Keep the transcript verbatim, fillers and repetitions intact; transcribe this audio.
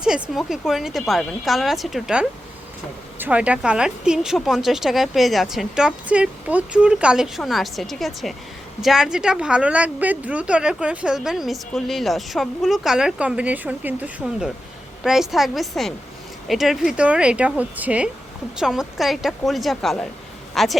Smoky করে নিতে পারবেন। কালার আছে টোটাল ছয়টা কালার, তিনশো পঞ্চাশ টাকায় পেয়ে যাচ্ছেন। টপসের প্রচুর কালেকশন আসছে, ঠিক আছে? যার যেটা ভালো লাগবে দ্রুত অর্ডার করে ফেলবেন, মিস করলেই লস। সবগুলো কালার কম্বিনেশন কিন্তু সুন্দর, প্রাইস থাকবে সেম। এটার ভিতর এটা হচ্ছে খুব চমৎকার একটা কলিজা কালার। আচ্ছা।